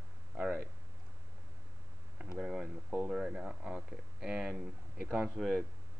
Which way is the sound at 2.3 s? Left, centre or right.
Centre.